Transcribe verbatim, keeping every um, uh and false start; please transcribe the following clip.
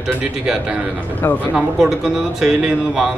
Twenty two carat അങ്ങനെ വരുന്നുണ്ട്. അപ്പൊ നമ്മൾ കൊടുക്കുന്നതും സെയിൽ ചെയ്യുന്നതും വാങ്ങുന്നതും.